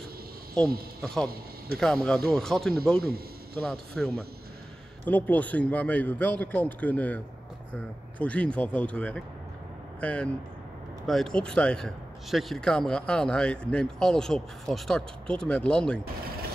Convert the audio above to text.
Om een gat, de camera door een gat in de bodem te laten filmen. Een oplossing waarmee we wel de klant kunnen voorzien van fotowerk. En bij het opstijgen zet je de camera aan, hij neemt alles op van start tot en met landing.